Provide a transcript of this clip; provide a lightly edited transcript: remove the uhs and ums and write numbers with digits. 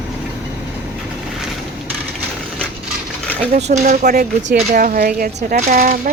একদম সুন্দর করে গুছিয়ে দেওয়া হয়ে গেছে। Tata, bye.